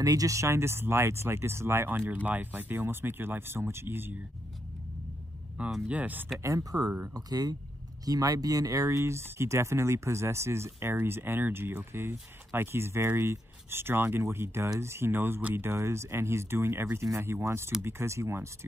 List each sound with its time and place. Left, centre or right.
0.0 s speech: right
5.9 s speech: right
6.4 s speech: right